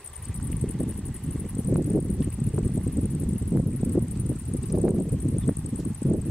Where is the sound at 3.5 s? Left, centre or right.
Left.